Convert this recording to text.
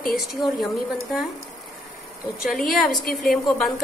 Tasty और yummy बनता है। तो चलिए अब इसकी फ्लेम को बंद।